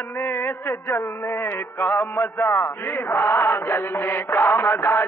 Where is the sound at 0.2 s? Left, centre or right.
Left.